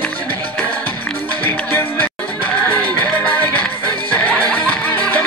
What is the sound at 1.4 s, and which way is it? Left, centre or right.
Music, left.